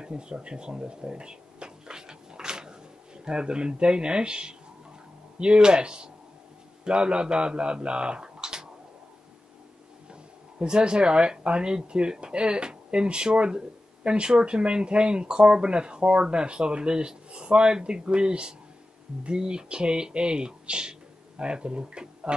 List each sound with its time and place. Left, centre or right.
0.0 s a sound: right
3.3 s speech: right
10.6 s speech: right